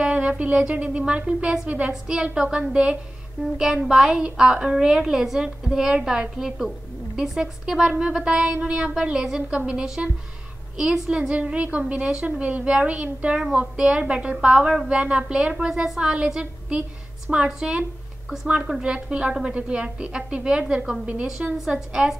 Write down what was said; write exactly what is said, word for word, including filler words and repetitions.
N F T legend in the marketplace with X T L token, they can buy a rare legend here directly too. D S X के बारे में बताया इन्होंने यहाँ पर। Legend combination. Each legendary combination will vary in terms of their battle power. When a player possesses a legend, the smart chain smart contract will automatically acti- activate their combination, such as.